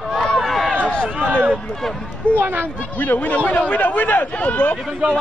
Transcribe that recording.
Winner, winner, winner, winner, winner. Come on, bro.